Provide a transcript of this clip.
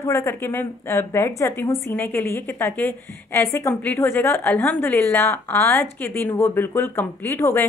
थोड़ा करके मैं बैठ जाती हूँ सीने के लिए कि ताकि ऐसे कंप्लीट हो जाएगा। और अल्हम्दुलिल्लाह आज के दिन वो बिल्कुल कंप्लीट हो गए।